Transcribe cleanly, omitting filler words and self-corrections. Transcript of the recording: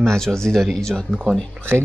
مجازی داری ایجاد می‌کنی. خیلی.